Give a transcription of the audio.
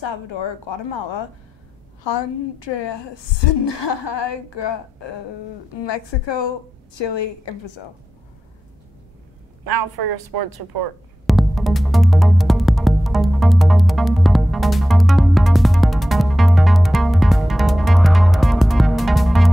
Salvador, Guatemala, Honduras, Nicaragua, Mexico, Chile, and Brazil. Now for your sports report.